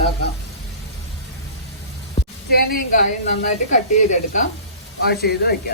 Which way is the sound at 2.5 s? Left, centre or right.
Left.